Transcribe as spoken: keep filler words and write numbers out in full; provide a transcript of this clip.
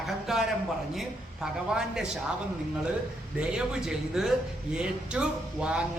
അഹങ്കാരം പറഞ്ഞ് ഭഗവാന്റെ ശാപം നിങ്ങൾ ദയവ് ചെയ്ത് ഏറ്റു വാങ്ങ.